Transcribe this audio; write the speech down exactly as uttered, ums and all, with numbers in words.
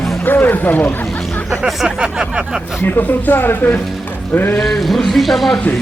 To jest zawodnik. Nie, to są czary, to jest yy, wróżbita Maciej.